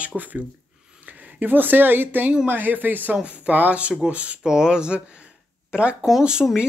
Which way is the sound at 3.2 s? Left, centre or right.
Right.